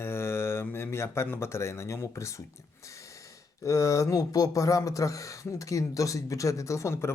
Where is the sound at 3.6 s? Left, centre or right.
Left.